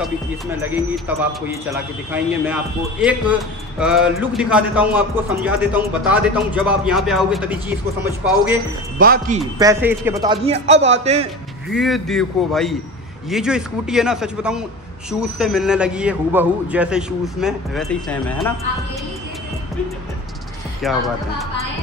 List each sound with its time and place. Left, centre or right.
0.6 s a man's voice: centre
8.9 s speech: right
9.6 s a man's voice: centre
11.7 s a man's voice: centre
20.8 s a man's voice: centre